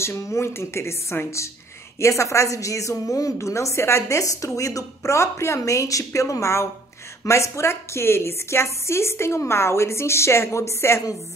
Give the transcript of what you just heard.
Muito interessante. E essa frase diz: o mundo não será destruído propriamente pelo mal, mas por aqueles que assistem o mal, eles enxergam, observam,